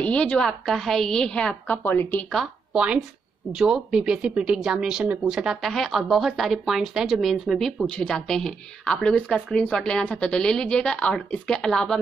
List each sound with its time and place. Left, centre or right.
0.0 s a woman's voice: centre
1.8 s a woman's voice: left
2.7 s speech: centre
5.6 s a woman's voice: centre